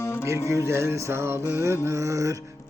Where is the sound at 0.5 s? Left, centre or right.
Right.